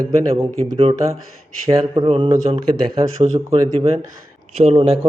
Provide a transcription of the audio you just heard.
দেখবেন এবং কি ভিডিওটা শেয়ার করে অন্যজনকে দেখার সুযোগ করে দিবেন। চলুন এখন।